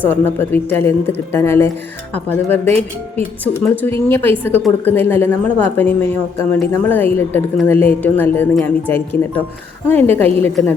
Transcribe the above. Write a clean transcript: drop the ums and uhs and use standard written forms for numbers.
സ്വർണ്ണം ഇപ്പോൾ വിറ്റാൽ എന്ത് കിട്ടാനല്ലേ. അപ്പോൾ അത് വെറുതെ നമ്മൾ ചുരുങ്ങിയ പൈസ ഒക്കെ കൊടുക്കുന്നതിൽ നല്ല നമ്മളെ പാപ്പനെയും ഉമ്മനെയും ഓർക്കാൻ വേണ്ടി നമ്മളെ കയ്യിലിട്ടെടുക്കുന്നതല്ലേ ഏറ്റവും നല്ലതെന്ന് ഞാൻ വിചാരിക്കുന്നു കേട്ടോ. അങ്ങനെ എന്റെ കയ്യിലിട്ട്.